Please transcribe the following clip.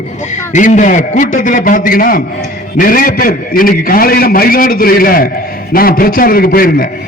இந்த கூட்டத்தில் பாத்தீங்கன்னா நிறைய பேர் இன்னைக்கு காலையில மயிலாடுதுறையில நான் பிரச்சாரத்துக்கு போயிருந்தேன்.